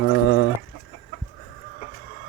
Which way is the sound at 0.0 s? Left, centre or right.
Left.